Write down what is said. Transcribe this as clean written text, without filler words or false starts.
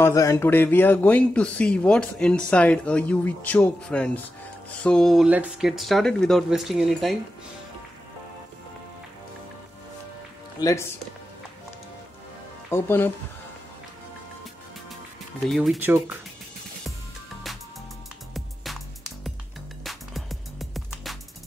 And today we are going to see what's inside a UV choke, friends. So let's get started without wasting any time. Let's open up the UV choke.